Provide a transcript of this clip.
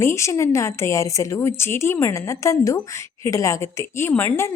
ಗಣೇಶನನ್ನ ತಯಾರಿಸಲು ಜೇಡಿ ಮಣ್ಣನ್ನು ತಂದು ಇಡಲಾಗುತ್ತೆ. ಈ ಮಣ್ಣನ್ನು.